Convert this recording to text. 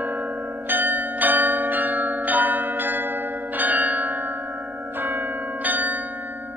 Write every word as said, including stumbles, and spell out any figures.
(no speech)